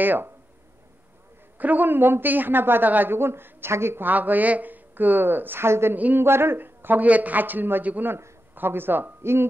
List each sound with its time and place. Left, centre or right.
0.0 s a woman's voice: right
1.6 s a woman's voice: right
4.1 s a woman's voice: right